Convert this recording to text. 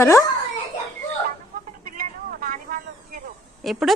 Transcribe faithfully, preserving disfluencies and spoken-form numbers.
ఎప్పుడు?